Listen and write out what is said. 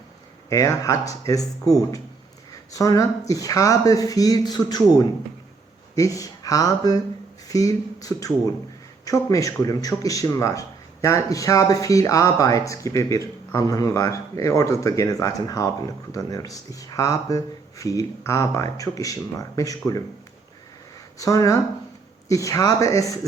Er hat es gut. Sonra ich habe viel zu tun. Ich habe viel zu tun. Çok meşgulüm, çok işim var. Yani ich habe viel Arbeit gibi bir anlamı var. Orada da gene zaten haben'ı kullanıyoruz. Ich habe viel Arbeit. Çok işim var. Meşgulüm. Sonra ich habe es.